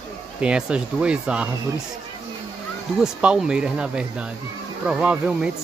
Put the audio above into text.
Tem essas duas árvores, duas palmeiras na verdade, que provavelmente